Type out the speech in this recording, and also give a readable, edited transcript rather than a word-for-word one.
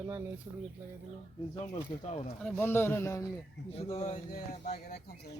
না, নেই, শুরু গেট লাগাই দিল। জঙ্গল কে চাও না। আরে বন্ধ হলো না এমনি।